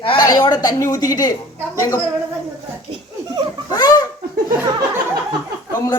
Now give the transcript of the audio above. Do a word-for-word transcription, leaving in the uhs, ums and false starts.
தலையோட தண்ணி ஊத்திக்கிட்டு எங்க கம்முனு.